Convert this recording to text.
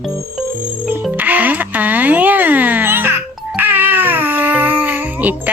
아, 아야. 이따.